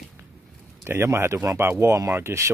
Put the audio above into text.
Damn, y'all might have to run by Walmart, get